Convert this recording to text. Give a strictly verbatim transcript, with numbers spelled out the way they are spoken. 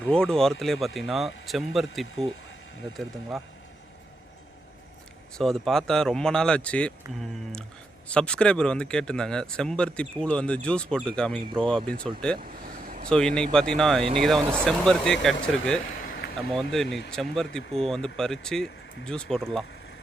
Road ஓரத்துலேயே பார்த்தீங்கன்னா செம்பருத்தி பூ இங்கே தெரியுதுங்களா? ஸோ அது பார்த்தா ரொம்ப நாள் ஆச்சு. சப்ஸ்கிரைபர் வந்து கேட்டிருந்தாங்க, செம்பருத்தி பூவில் வந்து ஜூஸ் போட்டு காமிங்க ப்ரோ அப்படின்னு சொல்லிட்டு. ஸோ இன்றைக்கி பார்த்தீங்கன்னா இன்றைக்கி தான் வந்து செம்பருத்தியே கிடச்சிருக்கு. நம்ம வந்து இன்றைக்கி செம்பருத்தி பூவை வந்து பறித்து ஜூஸ் போட்டுடலாம்.